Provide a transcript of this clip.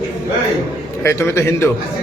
এই তুমি তো হিন্দু।